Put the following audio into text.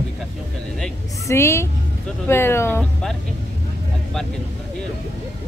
Ubicación que le den. Sí, Nosotros pero al parque nos trajeron.